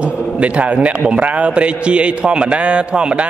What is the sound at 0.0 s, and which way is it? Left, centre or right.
A man's voice, right.